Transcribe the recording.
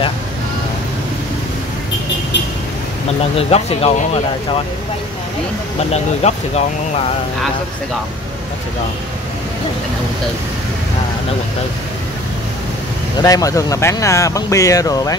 Mình là người gốc Sài Gòn luôn rồi là sao anh? Mình là người gốc Sài Gòn luôn là? À, gốc Sài Gòn. Gốc Sài Gòn. Anh ở quận 4. À, anh ở quận 4. Ở đây mà thường là bán bia rồi bán.